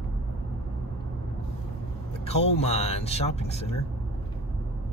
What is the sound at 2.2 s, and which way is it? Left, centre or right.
Speech, centre.